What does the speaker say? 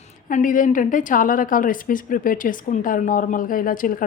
And ఇదేంటంటే చాలా రకాల రెసిపీస్ ప్రిపేర్ చేసుకుంటారు నార్మల్గా ఇలా చిలకడ.